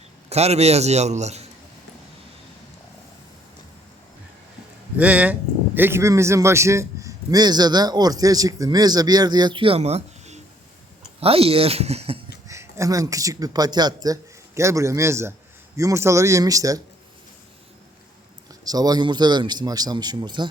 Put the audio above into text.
Kar beyazı yavrular. Ve ekibimizin başı Müezza da ortaya çıktı. Müezza bir yerde yatıyor ama. Hayır. Hemen küçük bir pati attı. Gel buraya Müezza. Yumurtaları yemişler. Sabah yumurta vermiştim, haşlanmış yumurta.